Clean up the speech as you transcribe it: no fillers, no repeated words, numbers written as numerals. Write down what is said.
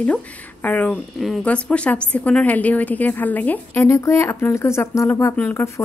আৰু গছবোৰ চাফ চিকুণৰ হেল্ডি হৈ থাকিলে ভাল লাগে। এনেকৈয়ে আপোনালোকেও যত্ন ল'ব আপোনালোকৰ ফুল।